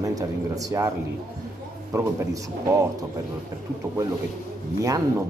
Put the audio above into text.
A ringraziarli proprio per il supporto, per tutto quello che mi hanno.